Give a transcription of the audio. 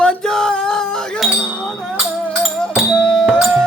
பஞ்சாகனான.